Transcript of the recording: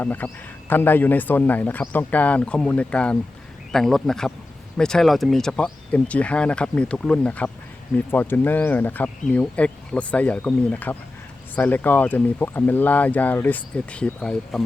นะครับ ท่านใดอยู่ในโซนไหนนะครับ ต้องการข้อมูลในการแต่งรถนะครับ ไม่ใช่เราจะมีเฉพาะ MG5 นะครับ มีทุกรุ่นนะครับ มี Fortuner นะครับ m i X รถไซส์ใหญ่ก็มีนะครับ ไซส์เล็กก็จะมีพวก Almera Yaris a t i v อะไรประมาณ